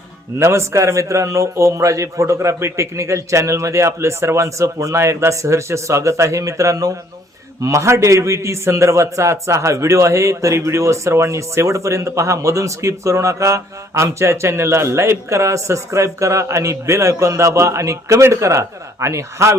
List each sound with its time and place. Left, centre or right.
0.3 s a man's voice: right